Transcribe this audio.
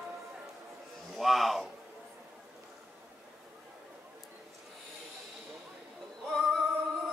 Wow.